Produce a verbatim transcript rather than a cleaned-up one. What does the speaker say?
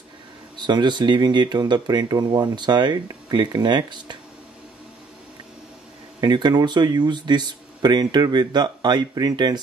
So I'm just leaving it on the print on one side, click next. And you can also use this printer with the iPrint and